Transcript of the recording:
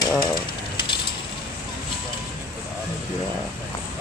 Yeah.